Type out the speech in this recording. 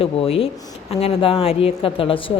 പോയി. അങ്ങനെ ദാ അരിയൊക്കെ തിളച്ചു.